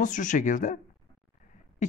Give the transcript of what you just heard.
Şu şekilde.